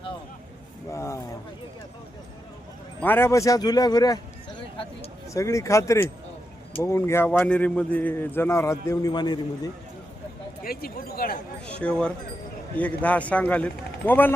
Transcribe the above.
माऱ्या बशा, झुल्या घुऱ्या सगळी खात्री. बघून घ्या, वानेरीमध्ये जनावर, देवणी वानेरीमध्ये. यायची फोटो काढा. शेवर 1.10 सांगालेत. मोबाईल.